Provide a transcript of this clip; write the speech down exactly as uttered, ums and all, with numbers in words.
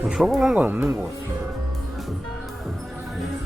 뭐 협업한 건 없는 것 같은데.